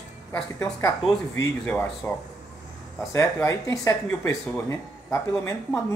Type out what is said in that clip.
Acho que tem uns 14 vídeos, eu acho só. Tá certo? Aí tem 7 mil pessoas, né? Dá pelo menos uma.